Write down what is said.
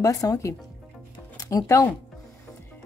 Adubação aqui. Então,